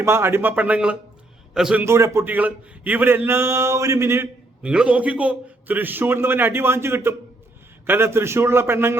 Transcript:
അടിമ പെണ്ണുങ്ങൾ, സിന്ദൂരപ്പൊട്ടികൾ, ഇവരെല്ലാവരും ഇനി നിങ്ങൾ നോക്കിക്കോ, തൃശ്ശൂരിൽ നിന്ന് അടി വാങ്ങിച്ചു കിട്ടും. കാരണം തൃശ്ശൂരിലെ പെണ്ണുങ്ങൾ.